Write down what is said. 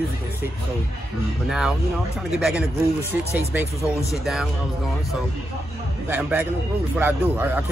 Music and shit. So, but now, you know, I'm trying to get back in the groove and shit. Chase Banks was holding shit down when I was going, so I'm back in the groove. That's what I do. I